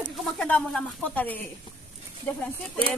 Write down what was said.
Como que andamos la mascota de Francisco.